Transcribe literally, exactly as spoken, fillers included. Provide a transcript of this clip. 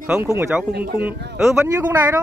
Không, khung của cháu khung khung ừ vẫn như khung này thôi.